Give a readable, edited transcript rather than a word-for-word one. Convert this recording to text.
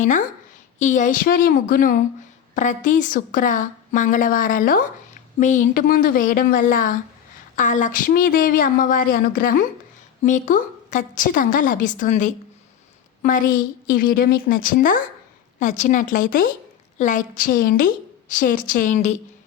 ఈ ఐశ్వర్య ముగ్గును ప్రతి శుక్ర మంగళవారాల్లో మీ ఇంటి ముందు వేయడం వల్ల ఆ లక్ష్మీదేవి అమ్మవారి అనుగ్రహం మీకు ఖచ్చితంగా లభిస్తుంది. మరి ఈ వీడియో మీకు నచ్చిందా? నచ్చినట్లయితే లైక్ చేయండి, షేర్ చేయండి.